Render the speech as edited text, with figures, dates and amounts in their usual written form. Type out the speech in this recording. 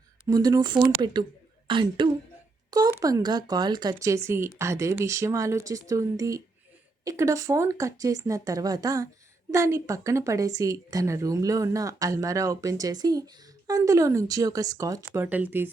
ముందు నువ్వు ఫోన్ పెట్టు అంటూ కోపంగా కాల్ కట్ చేసి అదే విషయం ఆలోచిస్తుంది. ఇక్కడ ఫోన్ కట్ చేసిన తర్వాత దాన్ని పక్కన పడేసి తన రూమ్లో ఉన్న అల్మారా ఓపెన్ చేసి అందులో నుంచి ఒక స్కాచ్ బాటిల్ తీసి.